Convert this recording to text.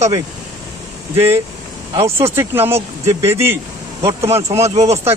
মোতাবেক যে আউটসোর্সিং নামক যে ব্যাধি বর্তমান সমাজ ব্যবস্থায়।